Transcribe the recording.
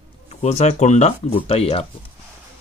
कौन सा है? कोंडा गुट्टा, ये आपको।